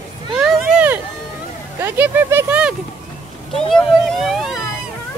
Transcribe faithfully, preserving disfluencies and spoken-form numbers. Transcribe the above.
Who is it? Go give her a big hug. Can you